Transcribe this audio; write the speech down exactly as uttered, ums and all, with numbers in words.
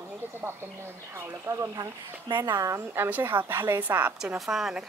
นี่ก็จะแบบเป็นเนินเขาแล้วก็รวมทั้งแม่น้ำอ่าไม่ใช่ค่ะทะเลสาบเจเนฟานะคะ